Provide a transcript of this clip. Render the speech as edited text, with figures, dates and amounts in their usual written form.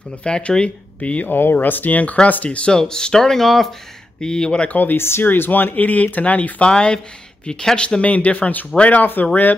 From the factory, be all rusty and crusty. So starting off the what I call the Series 1 88 to 95. If you catch the main difference right off the rip,